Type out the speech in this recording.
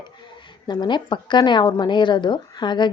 ನಮ್ಮನೆ ಪಕ್ಕನೇ ಅವ್ರ ಮನೆ ಇರೋದು, ಹಾಗಾಗಿ.